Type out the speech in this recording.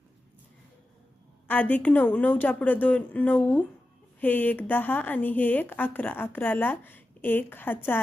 अधिक 9, 9च्या पुढं 2 9, हे 1 10 आणि हे 1 11, 11ला 1 हा 4.